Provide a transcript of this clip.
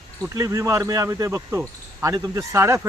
कुठली भीम आर्मी आम्ही ते बघतो आणि तुमच्या साड्या.